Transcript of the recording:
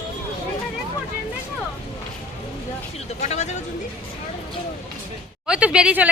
ওই তো বেরিয়ে চলে।